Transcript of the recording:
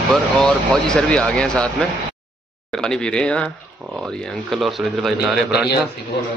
पर। और फौजी सर भी आ गए हैं साथ में, पानी पी रहे हैं यहाँ। और ये अंकल और सुरेंद्र भाई बना रहे हैं परांठा।